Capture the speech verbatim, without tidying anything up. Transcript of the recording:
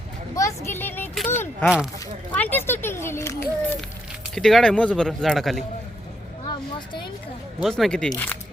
बस गेली ना इकडून. हां. पांटीच तुटून गेली इथली. किती गाड्या आहे मोज बरं झाडाखाली. हा, मस्त येईल का? मोज ना किती.